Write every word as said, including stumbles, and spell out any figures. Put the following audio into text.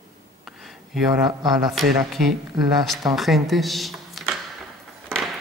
Y ahora al hacer aquí las tangentes,